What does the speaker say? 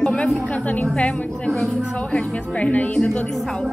Como eu fico cantando em pé muito tempo, eu fico só o resto das minhas pernas ainda, tô de salto.